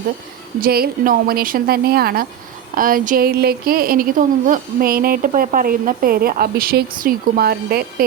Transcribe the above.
Jail nomination തന്നെയാണ്. ജയിലിലേക്ക് എനിക്ക് തോന്നുന്നത് മെയിനായിട്ട് പറയുന്ന പേര് അഭിഷേക് ശ്രീകുമാറിന്റെ.